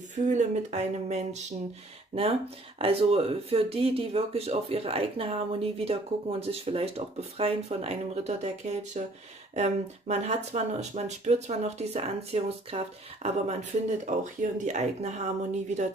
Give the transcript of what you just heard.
Gefühle mit einem Menschen, ne? Also für die, die wirklich auf ihre eigene Harmonie wieder gucken und sich vielleicht auch befreien von einem Ritter der Kelche. Man spürt zwar noch diese Anziehungskraft, aber man findet auch hier in die eigene Harmonie wieder.